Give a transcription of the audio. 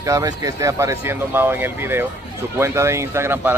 Cada vez que esté apareciendo Mao en el video, su cuenta de Instagram para